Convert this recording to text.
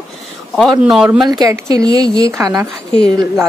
और normal cat के लिए ये खाना खिला।